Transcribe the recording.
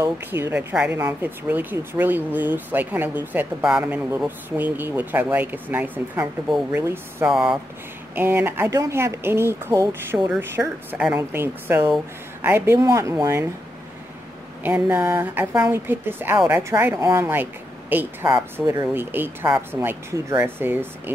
Cute. I tried it on. Fits really cute. It's really loose, like kind of loose at the bottom and a little swingy, which I like. It's nice and comfortable, really soft. And I don't have any cold shoulder shirts, I don't think. So I've been wanting one, and I finally picked this out. I tried on like 8 tops, literally 8 tops and like 2 dresses.